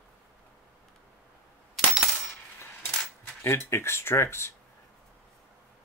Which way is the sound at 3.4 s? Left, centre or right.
Left.